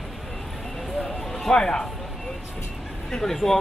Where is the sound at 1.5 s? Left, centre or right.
Centre.